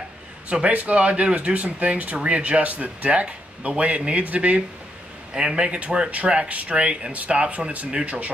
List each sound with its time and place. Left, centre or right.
0.5 s speech: right
5.3 s speech: centre